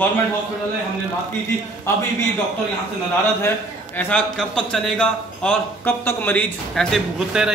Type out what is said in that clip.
Government hospital है, हमने बात की थी, अभी भी डॉक्टर यहाँ से नदारद है। ऐसा कब तक चलेगा और कब तक मरीज ऐसे भुगतते रहे?